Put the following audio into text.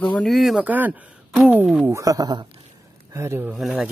Kawan, nih makan. Aduh, mana lagi?